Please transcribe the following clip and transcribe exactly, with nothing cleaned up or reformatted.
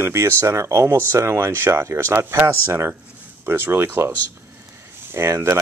Going to be a center, almost center line shot here. It's not past center, but it's really close. And then